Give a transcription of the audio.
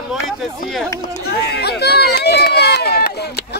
Lloyd Dessie.